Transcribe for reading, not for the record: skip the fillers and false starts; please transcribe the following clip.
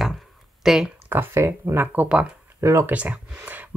Té, café, una copa, lo que sea.